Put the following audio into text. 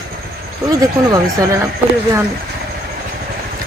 ওই যে কোনোভাবে চলে না, পরিবার এখন।